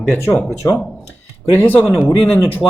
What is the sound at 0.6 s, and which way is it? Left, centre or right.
Speech, left.